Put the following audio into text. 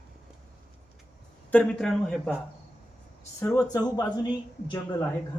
तर मित्रांनो, हे पहा, सर्व चहू बाजूनी जंगल आहे.